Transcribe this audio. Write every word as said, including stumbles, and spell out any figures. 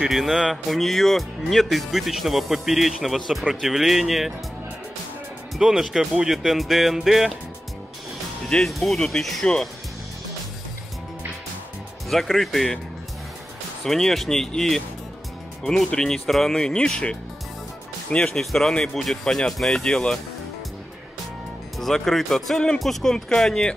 Ширина, у нее нет избыточного поперечного сопротивления. Донышко будет эн дэ эн дэ. Здесь будут еще закрытые с внешней и внутренней стороны ниши. С внешней стороны будет, понятное дело, закрыто цельным куском ткани.